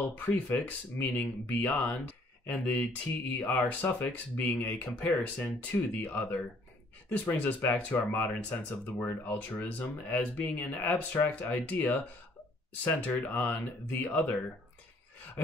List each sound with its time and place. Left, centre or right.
0.0 s speech: left